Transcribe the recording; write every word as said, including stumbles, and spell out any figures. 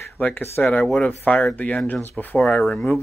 Like I said, I would have fired the engines before I removed